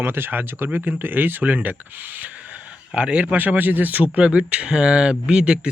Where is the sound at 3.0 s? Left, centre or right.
Right.